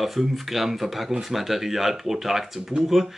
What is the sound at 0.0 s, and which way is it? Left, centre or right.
Speech, centre.